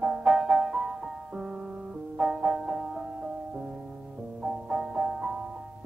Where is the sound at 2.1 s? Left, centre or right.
Centre.